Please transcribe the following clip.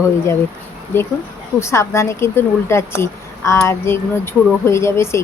হয়ে যাবে। দেখুন খুব সাবধানে কিন্তু উল্টাচ্ছি, আর যেগুলো ঝুড়ো হয়ে যাবে সেই।